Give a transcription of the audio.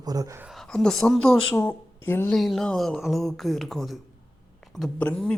போகிறார். அந்த சந்தோஷம் எல்லையில்லா அளவுக்கு இருக்கும். அது அந்த பிரம்மி.